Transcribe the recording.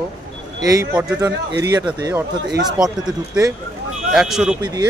এই পর্যটন এরিয়াটাতে অর্থাৎ এই স্পটটাতে ঢুকতে 100 রুপি দিয়ে।